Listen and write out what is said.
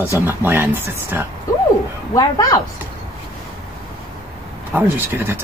My ancestor. Ooh, whereabouts? I was just going to.